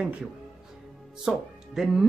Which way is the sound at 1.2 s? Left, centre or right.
Centre.